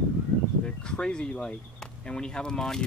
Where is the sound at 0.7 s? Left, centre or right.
Centre.